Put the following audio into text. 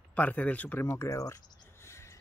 Parte del Supremo Creador.